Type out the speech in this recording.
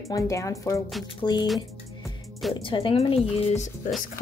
One down for weekly. So I think I'm gonna use this.